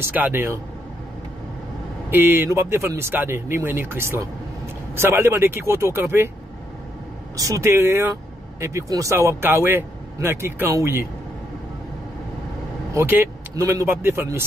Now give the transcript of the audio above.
Muscadin an. E nou pap defann Muscadin, ni mwen ni Chris lan. Sa pral depan de ki kote w kanpe sou teren an, epi konsa w ap ka wè nan ki kan ou ye. Ok, nou menm nou pap defann Muscadin.